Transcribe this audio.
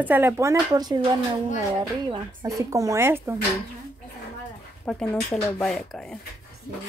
Se le pone por si duerme uno de arriba, así como estos, ¿no? Para que no se les vaya a caer. Sí.